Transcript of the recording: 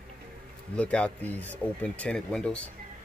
Look out these open tinted windows.